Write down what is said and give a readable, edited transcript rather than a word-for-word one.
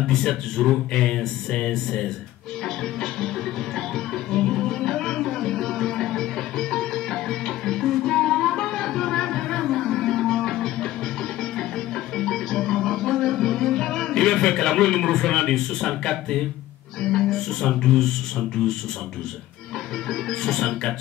17 01 16 16. I bɛ fɛ kalanbulon numéro filanan de ye 64 72 72 72 64.